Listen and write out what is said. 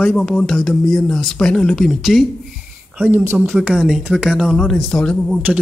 បងប្អូនត្រូវតែមាន space នៅលើពី1 G ហើយខ្ញុំសូមធ្វើការនេះធ្វើការ download install បងប្អូនចុច។